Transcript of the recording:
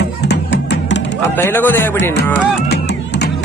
अब दही लगो दे बेटी ना।